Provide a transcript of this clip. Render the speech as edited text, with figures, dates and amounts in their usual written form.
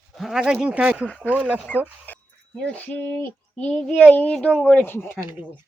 ఆగ తింటాను, చుక్కో నక్కో. చూసి ఇది ఈ దొంగ కూడా తింటాను.